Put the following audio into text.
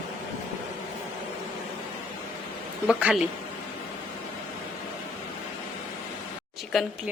बघ खाली. Chicken clean.